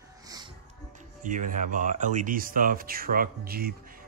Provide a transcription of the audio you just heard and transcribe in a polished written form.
You even have LED stuff, truck, Jeep.